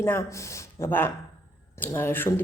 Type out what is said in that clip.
না বা সন্দীপ।